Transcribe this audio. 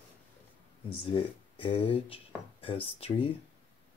The Edge S3.